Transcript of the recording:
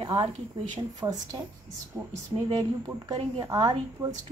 Are की equation first है, इसको इसमें वैल्यू पुट करेंगे। R equals to.